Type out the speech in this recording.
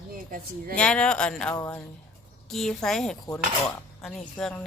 นี่ก็สิได้ ยายแล้วอันเอาอัน กี้ไฟให้ขนออก อันนี้เครื่อง